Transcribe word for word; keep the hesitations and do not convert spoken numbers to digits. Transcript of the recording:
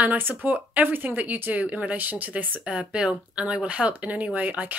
And I support everything that you do in relation to this uh, bill, and I will help in any way I can.